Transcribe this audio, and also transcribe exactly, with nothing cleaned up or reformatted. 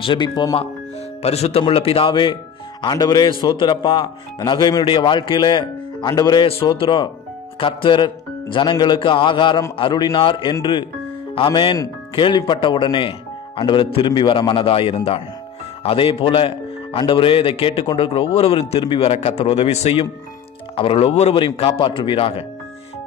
ஜெபிப்போமா? பரிசுத்தமுள்ள பிதாவே, ஆண்டவரே சோத்திரப்பா, நகோமியுடைய வாழ்க்கையில ஆண்டவரே சோத்திரம், கர்த்தர் ஜனங்களுக்கு ஆகாரம் அருளினார் என்று ஆமேன் கேள்விப்பட்ட உடனே ஆண்டவரே திரும்பி வர மனதாயிருந்தான். அதே போல ஆண்டவரே இதை கேட்டுக்கொண்டிருக்கிற ஒவ்வொருவரும் திரும்பி வர கர்த்தர் உதவி செய்யும். அவர்கள் ஒவ்வொருவரையும் காப்பாற்றுவீராக.